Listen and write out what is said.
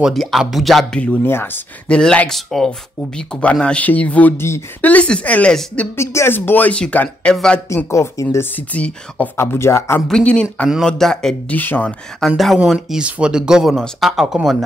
For the Abuja billionaires, the likes of Obi Cubana, Seyi Vodi, the list is endless. The biggest boys you can ever think of in the city of Abuja. I'm bringing in another edition, and that one is for the governors. Come on.